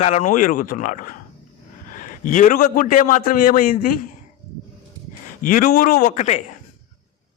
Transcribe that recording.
కలను ఎరుగుతున్నాడు. ఎరుగకుంటే మాత్రం ఏమైంది? ఇరువురు ఒక్కటే.